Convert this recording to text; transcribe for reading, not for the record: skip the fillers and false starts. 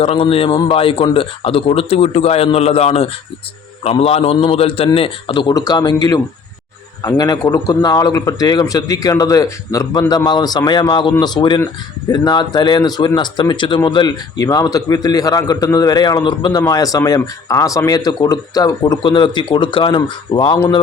ഇറങ്ങുന്നതിന് മുമ്പായിക്കൊണ്ട് അത് കൊടുത്തു വീട്ടുക എന്നുള്ളതാണ്. റമദാൻ 1 മുതൽ തന്നെ അത് കൊടുക്കാമെങ്കിലും അങ്ങനെ കൊടുക്കുന്ന ആളുകൾ പ്രത്യേകം ശ്രദ്ധിക്കേണ്ടത്, നിർബന്ധമാകുന്ന സമയമാകുന്ന സൂര്യൻ പെരുന്നാൾ തലേന്ന് സൂര്യൻ അസ്തമിച്ചത് മുതൽ ഇമാം തക്ബീറത്തുൽ ഇഹ്റാം കെട്ടുന്നത് വരെയാണ് നിർബന്ധമായ സമയം. ആ സമയത്ത് കൊടുക്കുന്ന വ്യക്തി കൊടുക്കാനും വാങ്ങുന്ന